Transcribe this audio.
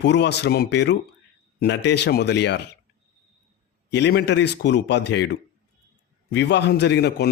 పూర్వాశ్రమం పేరు నటేశ Mudaliar. Elementary school ఉపాధ్యాయుడు. వివాహం జరిగిన.